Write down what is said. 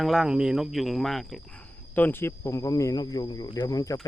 ข้างล่างมีนกยุงมาก ต้นชิปผมก็มีนกยุงอยู่ เดี๋ยวผมจะไป